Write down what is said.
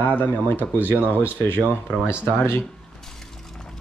Nada, minha mãe tá cozinhando arroz e feijão para mais tarde.